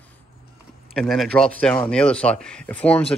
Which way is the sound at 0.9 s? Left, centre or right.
Centre.